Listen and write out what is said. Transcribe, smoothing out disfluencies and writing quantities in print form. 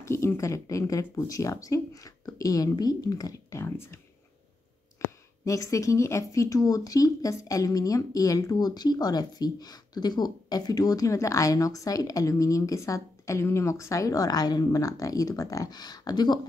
कि इनकरेक्ट है, इनकरेक्ट पूछिए आपसे, तो A and B incorrect है आंसर। नेक्स्ट देखेंगे Fe2O3 plus aluminium Al2O3 और Fe। तो देखो Fe2O3 मतलब iron oxide, aluminium के साथ एल्यूमिनियम ऑक्साइड और आयरन बनाता है, ये तो पता है। अब देखो।